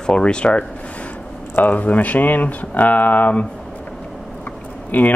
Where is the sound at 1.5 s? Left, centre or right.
Left.